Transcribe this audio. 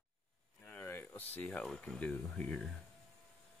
Alright, let's see how we can do here.